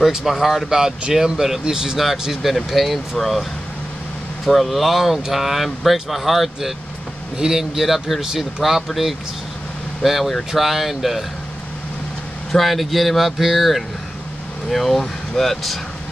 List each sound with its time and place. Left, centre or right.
0.0 s speech: centre
2.0 s speech: centre
4.5 s speech: centre
12.5 s speech: centre